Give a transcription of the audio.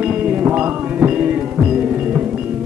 মতে।